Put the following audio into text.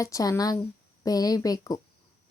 ಚೆನ್ನಾಗಿ ಬೇಯಬೇಕು.